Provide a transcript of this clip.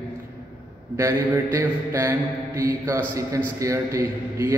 Derivative tan t का secant square t, d।